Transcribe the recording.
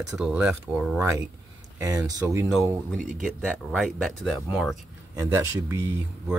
To the left or right, and so we know we need to get that right back to that mark, and that should be where.